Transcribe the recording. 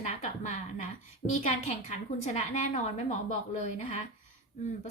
นะกลับมานะ มีการแข่งขันคุณชนะแน่นอนแม่หมอบอกเลยนะคะ